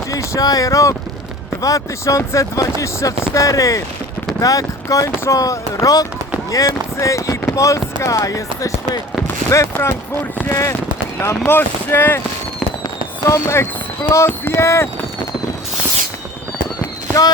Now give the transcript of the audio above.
Dzisiaj rok 2024. Tak kończą rok Niemcy i Polska. Jesteśmy we Frankfurcie na moście. Są eksplozje.